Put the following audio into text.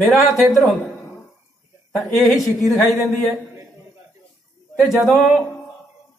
میرا ہتھ ایدھر ہوندا تاں ایہی چھکی دکھائی دیندی ہے۔ تے جدوں